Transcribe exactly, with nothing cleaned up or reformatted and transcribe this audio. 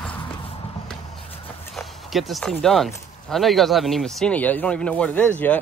Get this thing done. I know you guys haven't even seen it yet. You don't even know what it is yet.